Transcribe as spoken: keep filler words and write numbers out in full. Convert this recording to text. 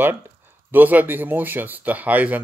But those are the emotions, the highs and